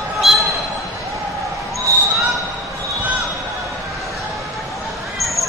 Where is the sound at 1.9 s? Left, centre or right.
Right.